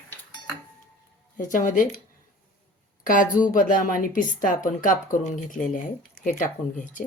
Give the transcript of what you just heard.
याच्यामध्ये काजू, बदाम आणि पिस्ता आपण काप करून घेतलेले आहे, हे टाकून घ्यायचे.